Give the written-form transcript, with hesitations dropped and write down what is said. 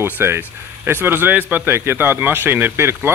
Pūsējs. Es varu uzreiz pateikt, ja tāda mašīna ir pirkta.